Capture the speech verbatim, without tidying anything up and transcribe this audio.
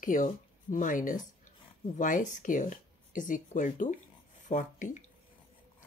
Square minus y square is equal to forty.